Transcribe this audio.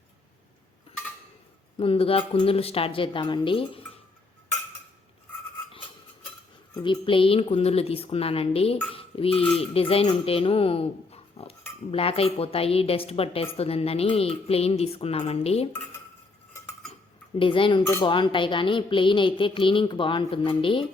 ముందుగా కుందులు స్టార్ట్ చేద్దామండి. ఇవి ప్లెయిన్ కుందులు తీసుకున్నానండి. ఇవి డిజైన్ ఉంటేను బ్లాక్ అయిపోతాయి, డస్ట్ పట్టేస్తుందని ప్లెయిన్ తీసుకున్నామండి. డిజైన్ ఉంటే బాగుంటాయి కానీ ప్లెయిన్ అయితే క్లీనింగ్కి బాగుంటుందండి.